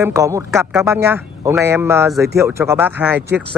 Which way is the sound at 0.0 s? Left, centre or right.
Centre.